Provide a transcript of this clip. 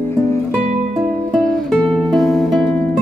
(no speech)